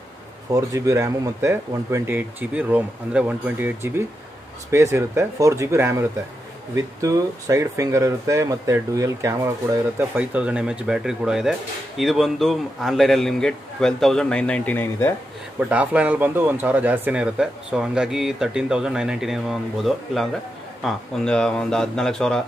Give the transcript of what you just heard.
4 GB RAM ಮತ್ತು 128 GB ROM, ಅಂದರೆ 128 GB space ಇರುತ್ತೆ, 4 GB RAM ಇರುತ್ತೆ, with side finger ಇರುತ್ತೆ ಮತ್ತು ಡ್ಯೂಯಲ್ ಕ್ಯಾಮ್ರಾ ಕೂಡ ಇರುತ್ತೆ. 5000 mAh battery ಕೂಡ ಇದೆ. ಇದು ಬಂದು ಆನ್ಲೈನಲ್ಲಿ ನಿಮಗೆ 12,999 ಇದೆ. ಬಟ್ ಆಫ್ಲೈನಲ್ಲಿ ಬಂದು 1,000 ಜಾಸ್ತಿನೇ ಇರುತ್ತೆ. ಸೊ ಹಂಗಾಗಿ 13,999 ಅನ್ಬೋದು, ಇಲ್ಲಾಂದರೆ ಒಂದು 14,000.